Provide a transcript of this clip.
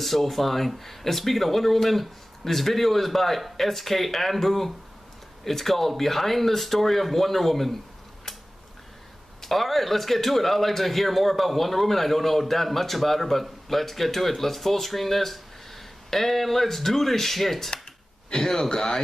So fine. And speaking of Wonder Woman, this video is by SK Anbu. It's called Behind the Story of Wonder Woman. Alright, let's get to it. I'd like to hear more about Wonder Woman. I don't know that much about her, but let's get to it. Let's full screen this. And let's do this shit. Hello guys.